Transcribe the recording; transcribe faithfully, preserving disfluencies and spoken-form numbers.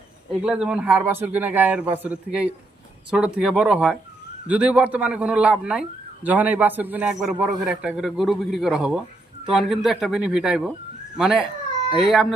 এগুলা যেমন হাড় বাছুর কিনা গায়ের বাছুরের থেকে ছোট থেকে বড় হয়, যদিও বর্তমানে কোনো লাভ নাই, যখন এই বাছুর কিনে একবার বড় করে একটা করে গরু বিক্রি করা হবো তখন কিন্তু একটা বেনিফিট আইব। মানে এই আপনি।